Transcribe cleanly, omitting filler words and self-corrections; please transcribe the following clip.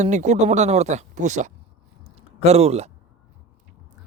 இன்னைக்கு கூட்டம் போட்டானே ஒருத்தன் புதுசாக கரூரில்.